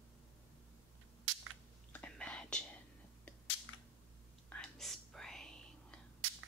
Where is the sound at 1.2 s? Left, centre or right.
Right.